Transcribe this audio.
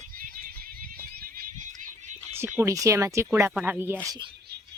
ચીકુડી છે, એમાં ચીકુડા પણ આવી ગયા છે.